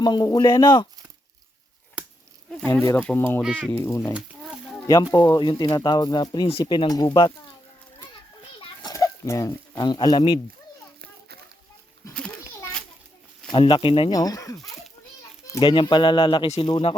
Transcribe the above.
Manghuhuli, no? Yan, di raw po manghuli si Unay. Yan po yung tinatawag na prinsipe ng gubat. Yan, ang alamid. Ang laki na niya, oh. Ganyan pala lalaki si Luna ko.